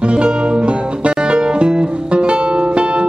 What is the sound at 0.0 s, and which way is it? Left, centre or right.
Music, centre.